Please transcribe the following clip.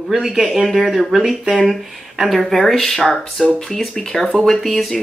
Really get in there. They're really thin and they're very sharp, so please be careful with these, you